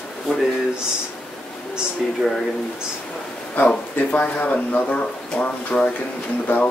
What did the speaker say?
What is Speed Dragons? Oh, if I have another armed dragon in the battle